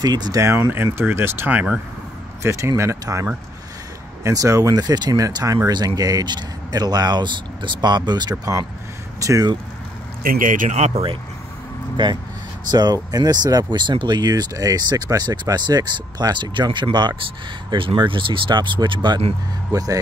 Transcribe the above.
Feeds down and through this timer, 15-minute timer. And so when the 15-minute timer is engaged, it allows the Spabooster pump to engage and operate. Okay, so in this setup, we simply used a 6x6x6 plastic junction box. There's an emergency stop switch button with a